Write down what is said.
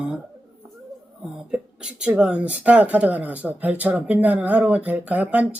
17번 스타 카드가 나와서 별처럼 빛나는 하루가 될까요?